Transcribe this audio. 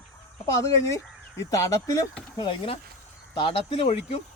അപ്പോൾ അത് കഴിഞ്ഞ് ഈ തടത്തിലും ഇങ്ങനെ തടത്തിൽ ഒഴിക്കും.